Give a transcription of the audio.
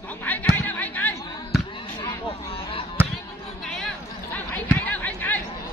Còn 7 cây đó, 7 cây. 7 cây đó, 7 cây.